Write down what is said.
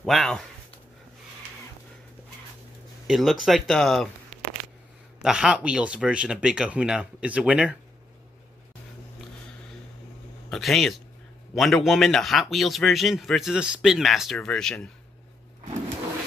Wow. It looks like the Hot Wheels version of Big Kahuna is the winner. Okay, it's Wonder Woman, the Hot Wheels version versus the Spin Master version.